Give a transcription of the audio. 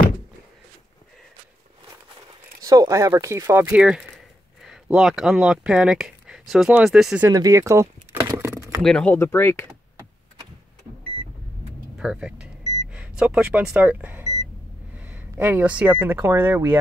So I have our key fob here. Lock, unlock, panic. So as long as this is in the vehicle, I'm going to hold the brake. Perfect. So push button start. And you'll see up in the corner there, we